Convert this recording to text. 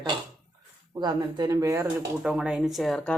കേട്ടോ. നമുക്ക് അന്നേരത്തേനും വേറൊരു കൂട്ടവും കൂടെ അതിന് ചേർക്കാം.